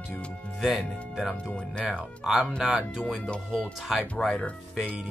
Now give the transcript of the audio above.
Do then that I'm doing now. I'm not doing the whole typewriter fading.